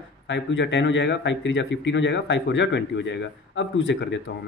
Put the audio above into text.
5 2 जा 10 हो जाएगा, 5 3 जा 15 हो जाएगा, 5 4 जा 20 हो जाएगा। अब 2 से कर देता हूँ मैं।